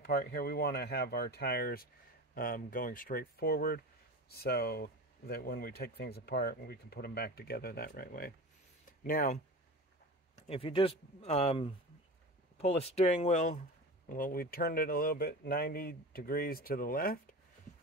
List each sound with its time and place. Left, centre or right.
0.0 s speech: left
10.3 s speech: left